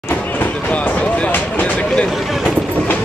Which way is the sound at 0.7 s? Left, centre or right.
Left.